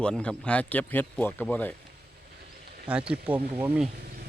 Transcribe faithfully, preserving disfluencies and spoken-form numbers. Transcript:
วนครับหาเก็บเห็ดปวกก็บ่ได้ หาจิโปมก็บ่มี